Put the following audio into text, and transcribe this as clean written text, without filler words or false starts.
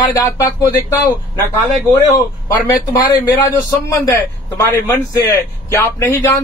जात पात को देखता हूँ, न काले गोरे हो, पर मैं तुम्हारे, मेरा जो संबंध है तुम्हारे मन से है। क्या आप नहीं जानते?